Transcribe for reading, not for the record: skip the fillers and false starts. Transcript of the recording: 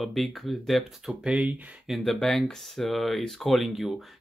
big debt to pay and the banks is calling you.